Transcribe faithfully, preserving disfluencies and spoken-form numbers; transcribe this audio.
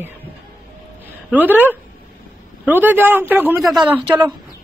रुद्र रुद्र जाओ, हम चलो घूमने चलता था, चलो।